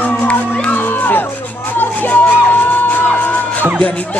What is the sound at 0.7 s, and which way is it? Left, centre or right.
Music, left.